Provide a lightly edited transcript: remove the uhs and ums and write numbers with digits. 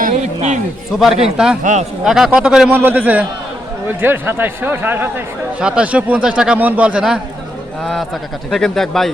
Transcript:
Super Kings না? কাকা কত করে মন বলতেছে? বলছে 2700, 2750। 2750 টাকা মন বলছে না? আচ্ছা কাকা ঠিক। কিন্তু দেখ ভাই।